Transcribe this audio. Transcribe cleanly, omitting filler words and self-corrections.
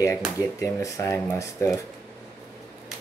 I can get them to sign my stuff.